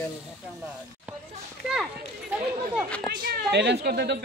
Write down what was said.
Parents को दे दो।